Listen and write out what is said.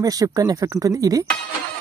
Shift అనే effect ఉంటుంది ఇది.